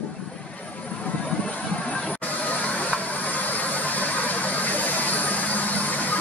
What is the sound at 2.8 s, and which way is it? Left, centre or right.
Vehicle, left.